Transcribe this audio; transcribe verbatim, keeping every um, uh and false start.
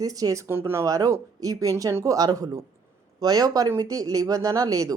చేసుకుంటున్న వారు ఈ పెన్షన్కు అర్హులు. వయోపరిమితి నిబంధన లేదు.